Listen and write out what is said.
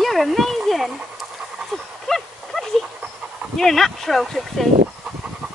You're amazing. Come on, come on, Trixie. You're a natural, Trixie.